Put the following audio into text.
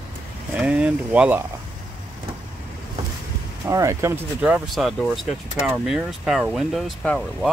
And voila. All right, coming to the driver's side door, it's got your power mirrors, power windows, power locks.